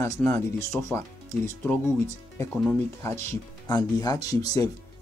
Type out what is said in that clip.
Now they dey suffer, they dey struggle with economic hardship, and the hardship sef.